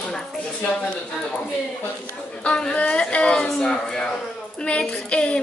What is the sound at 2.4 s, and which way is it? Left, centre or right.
A woman's voice, centre.